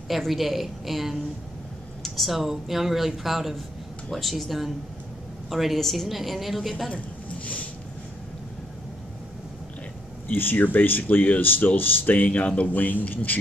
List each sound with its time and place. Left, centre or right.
0.3 s speech: centre
6.9 s a sound: left
10.2 s speech: left